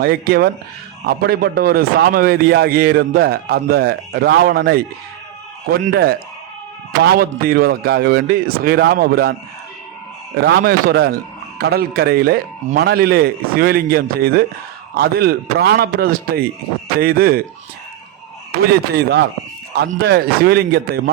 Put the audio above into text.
மயக்கியவன். அப்படிப்பட்ட ஒரு சாமவேதியாகிய இருந்த அந்த ராவணனை கொன்ற பாவம் தீர்வதற்காக வேண்டி ஸ்ரீராமபிரான் ராமேஸ்வரன் கடற்கரையிலே மணலிலே சிவலிங்கம் செய்து அதில் பிராண பிரதிஷ்டை செய்து பூஜை செய்தார். அந்த சிவலிங்கத்தை